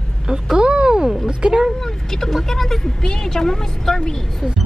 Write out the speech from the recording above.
Let's go. Let's get her. Get the fuck out of this bitch. I want my Starbucks.